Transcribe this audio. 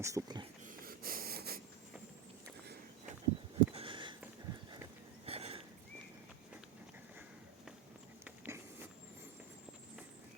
Наступний.